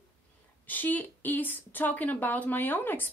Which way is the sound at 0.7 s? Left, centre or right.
Left.